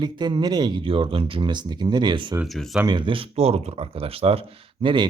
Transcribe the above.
Birlikte nereye gidiyordun cümlesindeki nereye sözcüğü zamirdir. Doğrudur arkadaşlar. Nereye?